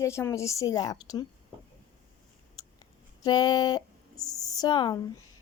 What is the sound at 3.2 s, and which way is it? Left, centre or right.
A woman's voice, centre.